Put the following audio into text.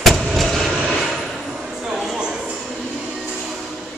Let's go, one more.